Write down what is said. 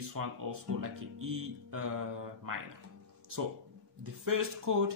This one also like an E minor. So the first chord.